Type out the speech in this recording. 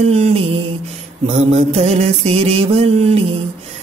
Mamathala Sirivalli.